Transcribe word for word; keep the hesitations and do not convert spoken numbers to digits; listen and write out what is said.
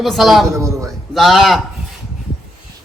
সালাম। বড় ভাই। যা।